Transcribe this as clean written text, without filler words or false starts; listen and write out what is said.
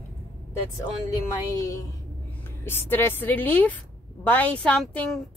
That's only my stress relief. Buy something.